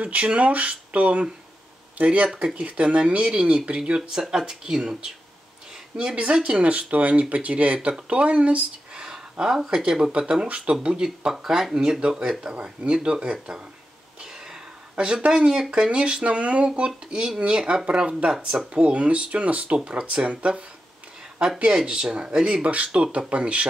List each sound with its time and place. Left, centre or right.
0.0 s speech: right
5.9 s speech: right
8.1 s a sound: right
9.7 s speech: centre
10.3 s speech: right
11.1 s speech: centre
14.2 s a sound: centre
15.2 s speech: centre
21.7 s speech: centre